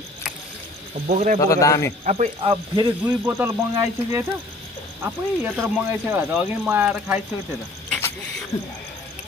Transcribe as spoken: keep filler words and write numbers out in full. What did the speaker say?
बोक्रा तर दामी। आफै अब फेरि दुई बोतल मगाइसकेको छ, आफै यत्रो मगाइसक्यो भए त अघि नै म आएर खाइसकेको थिएँ त।